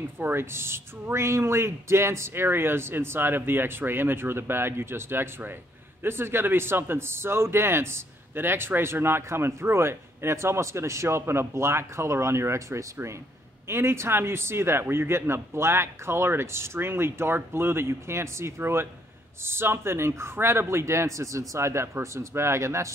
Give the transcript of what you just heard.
For extremely dense areas inside of the x-ray image or the bag you just x-rayed. This is going to be something so dense that x-rays are not coming through it, and it's almost going to show up in a black color on your x-ray screen. Anytime you see that, where you're getting a black color, an extremely dark blue that you can't see through it, something incredibly dense is inside that person's bag, and that's